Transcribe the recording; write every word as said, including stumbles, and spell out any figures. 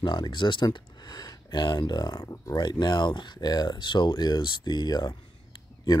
non-existent. And uh, right now, uh, so is the uh, inner.